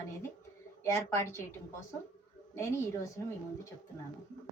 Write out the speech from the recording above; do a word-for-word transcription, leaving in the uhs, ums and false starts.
అనేది ఏర్పాటు చేయటం కోసం నేను ఈ రోజున మీ ముందు చెప్తున్నాను.